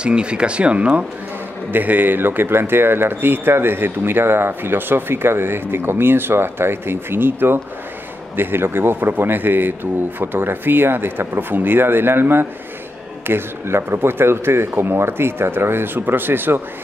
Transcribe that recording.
Significación, ¿no? Desde lo que plantea el artista, desde tu mirada filosófica, desde este comienzo hasta este infinito, desde lo que vos proponés de tu fotografía, de esta profundidad del alma, que es la propuesta de ustedes como artista a través de su proceso.